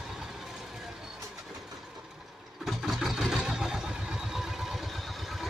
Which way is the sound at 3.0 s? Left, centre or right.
Centre.